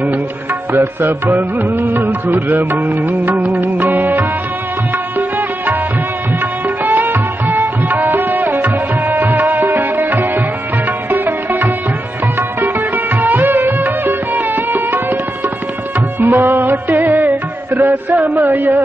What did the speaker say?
రసబంధురము. మాటే రసమయ.